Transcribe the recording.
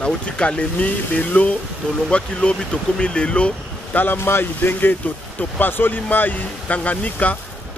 Nauti Kalemi lelo, tolongwaki lobi, tokomi lelo. Tala mai ndenge topasoli mai Tanganyika.